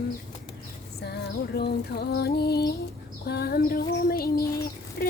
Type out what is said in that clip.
สาวโรงทอนี้ ความรู้ไม่มี